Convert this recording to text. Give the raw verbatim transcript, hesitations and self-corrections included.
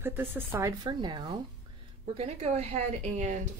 Put this aside for now. We're gonna go ahead and